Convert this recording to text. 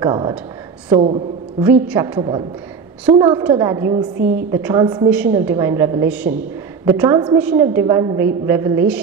God. So read chapter 1. Soon after that, you will see the transmission of divine revelation. The transmission of divine revelation.